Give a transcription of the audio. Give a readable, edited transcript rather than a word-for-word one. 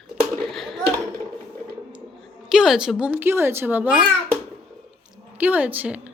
কি হয়েছে বুম? কি হয়েছে বাবা? কি হয়েছে?